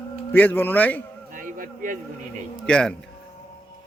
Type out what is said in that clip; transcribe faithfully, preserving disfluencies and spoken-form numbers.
পেঁয়াজ বনো নাই? না, এবার পেঁয়াজ বুনি নেই। কেন?